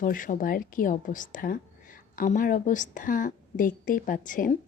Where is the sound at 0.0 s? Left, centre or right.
Left.